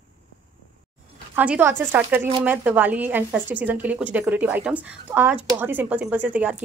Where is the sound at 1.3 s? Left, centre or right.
Centre.